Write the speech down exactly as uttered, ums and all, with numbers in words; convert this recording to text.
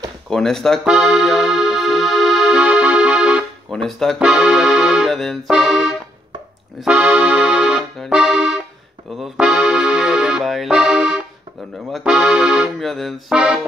Con esta cumbia, así. Con esta cumbia, cumbia del sol. Todos juntos quieren bailar la nueva cumbia, cumbia del sol.